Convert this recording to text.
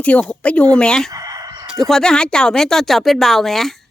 ที่ไปอยู่แหม ที่ข่อยไปหาเจ้าแหม ตอนเจ้าเป็นบ่าวแหม